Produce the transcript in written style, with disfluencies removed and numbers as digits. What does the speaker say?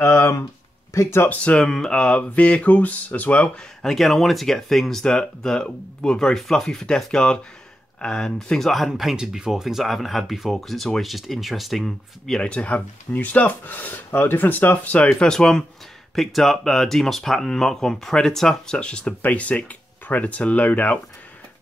Picked up some vehicles as well. And again, I wanted to get things that were very fluffy for Death Guard and things that I hadn't painted before, things that I haven't had before, because it's always just interesting, you know, to have new stuff, different stuff. So first one, picked up Deimos Pattern Mark 1 Predator. So that's just the basic Predator loadout.